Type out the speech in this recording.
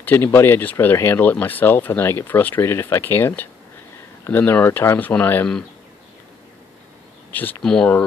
To anybody. I'd just rather handle it myself, and then I get frustrated if I can't. And then there are times when I am just more